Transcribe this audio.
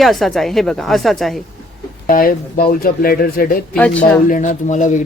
असाच आहे, हे बघा, असाच आहे. आहे बाउलचा प्लॅटर सेट आहे. तीन बाउल येणार तुम्हाला.